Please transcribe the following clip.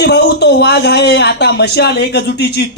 भाऊ तो वाघ आहे, आता मशाल एकजुटीची.